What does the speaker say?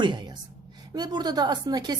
Buraya yazın. Ve burada da aslında kesin.